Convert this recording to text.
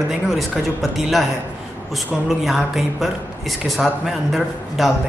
देंगे और इसका जो पतीला है उसको हम लोग यहाँ कहीं पर इसके साथ में अंदर डाल देंगे।